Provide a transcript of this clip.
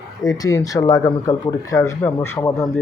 এটি ইনশাল্লাহ আগামীকাল পরীক্ষা আসবে, আমরা সমাধান দিয়ে।